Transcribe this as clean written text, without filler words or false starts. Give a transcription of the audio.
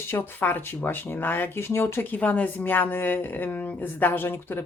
Otwarci właśnie na jakieś nieoczekiwane zmiany zdarzeń, które